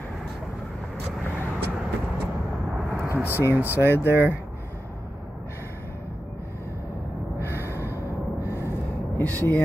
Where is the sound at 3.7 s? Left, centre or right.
Right.